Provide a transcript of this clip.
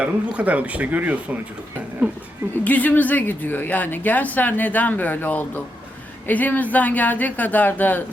Bu kadar oldu işte, görüyoruz sonucu. Yani evet. Gücümüze gidiyor. Yani gençler neden böyle oldu? Elimizden geldiği kadar da.